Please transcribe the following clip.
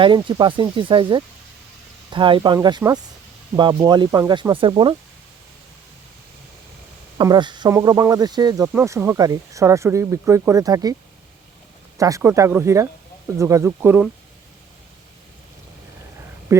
4 ইঞ্চি 5 ইঞ্চি সাইজের থাই পাঙ্গাস মাছ বা বোয়ালি পাঙ্গাস মাছের পোনা আমরা সমগ্র বাংলাদেশে যত্ন সহকারে সরাসরি বিক্রয় করে থাকি। চাষ করতে আগ্রহীরা যোগাযোগ করুন। প্রিয়।